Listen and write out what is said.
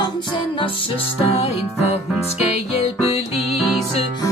Hun sender søster ind, for hun skal hjælpe Lise.